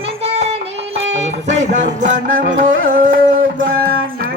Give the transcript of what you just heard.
செய்தர் வனமோ.